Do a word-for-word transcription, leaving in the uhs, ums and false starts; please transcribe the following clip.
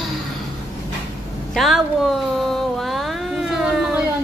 Tawo! Wow! Kaya.